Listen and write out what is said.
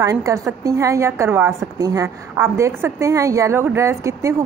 कर सकती हैं या करवा सकती हैं। आप देख सकते हैं येलो ड्रेस कितनी।